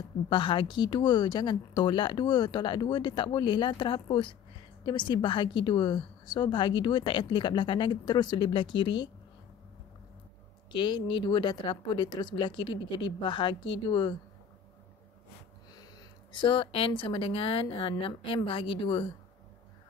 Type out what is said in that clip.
Bahagi 2. Jangan tolak 2. Tolak 2 dia tak boleh lah terhapus. Dia mesti bahagi 2. So bahagi 2 tak payah tulis kat belah kanan, kita terus tulis belah kiri. Okey, ni 2 dah terhapus, dia terus belah kiri, dia jadi bahagi 2. So N sama dengan 6M bahagi 2.